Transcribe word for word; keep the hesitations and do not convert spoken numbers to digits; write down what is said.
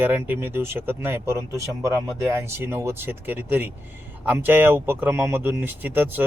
Guarantee मी देऊ शकत नाही, परंतु शंभरामध्ये ऐंशी नव्वद शेतकरी तरी आमच्या या उपक्रमामधून निश्चितच.